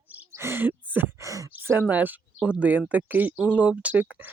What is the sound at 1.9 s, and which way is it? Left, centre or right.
Speech, right.